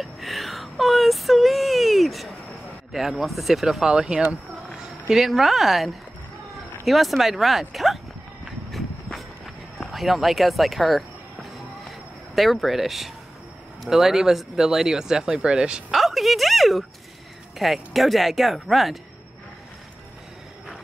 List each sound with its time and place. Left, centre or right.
0.0 s a sound: centre
2.9 s speech: centre
3.8 s speech: right
5.0 s speech: centre
6.9 s speech: centre
9.8 s speech: centre
12.4 s speech: centre
15.4 s speech: right
15.9 s a sound: centre
17.6 s speech: centre